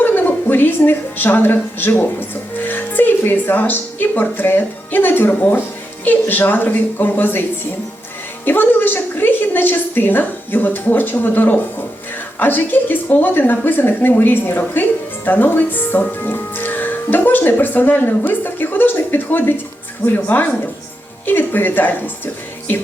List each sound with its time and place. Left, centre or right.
0.0 s a woman's voice: left
8.4 s a woman's voice: left